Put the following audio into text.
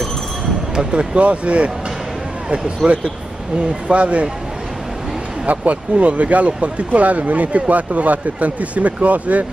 Altre cose, ecco, se volete fare a qualcuno un regalo particolare, venite qua, trovate tantissime cose.